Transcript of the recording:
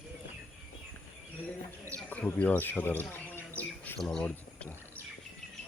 খুবই অসাধারণ সোনা মসজিদটা।